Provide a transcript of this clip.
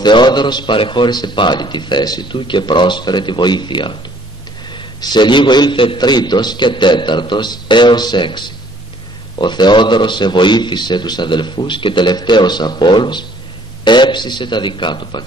Θεόδωρος παρεχώρησε πάλι τη θέση του και πρόσφερε τη βοήθειά του. Σε λίγο ήλθε τρίτος και τέταρτος έως έξι. Ο Θεόδωρος εβοήθησε τους αδελφούς και τελευταίος από όλους έψησε τα δικά του.